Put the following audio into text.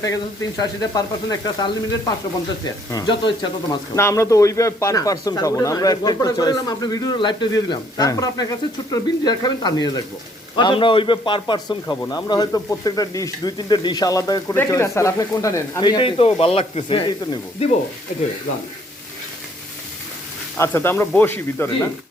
Package আছে 380 টাকা per person, একটা আনলিমিটেড 550 টাকা, যত ইচ্ছা তত মাছ খাবো। না, আমরা তো ওইভাবে পার পার্সন খাবো না, আমরা একটা একটা গল্পটা করে নিলাম, আপনি ভিডিও লাইভটা দিয়ে দিলাম, তারপর আপনার কাছে ছোট্ট বিল যা খাবেন তা নিয়ে রাখবো। আমরা ওইভাবে পার পার্সন খাবো না, আমরা হয়তো প্রত্যেকটা ডিশ, দুই তিনটা ডিশ আলাদা করে choice দেখি না স্যার, আপনি কোনটা নেন? আমি এটাই তো ভালো লাগতেছে, এটাই তো নেবো। দিব, এটাই। আচ্ছা, তো আমরা বসি ভিতরে না?